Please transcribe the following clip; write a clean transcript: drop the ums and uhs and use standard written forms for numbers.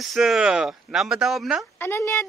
नाम बताओ अपना। अनन्या।